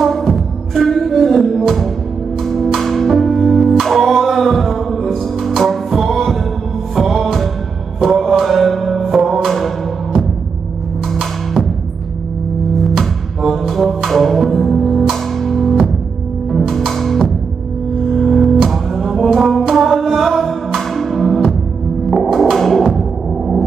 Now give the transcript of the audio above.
Dreaming anymore. All that I know is I'm falling, falling, falling, falling. But it's not falling. I don't know about my love.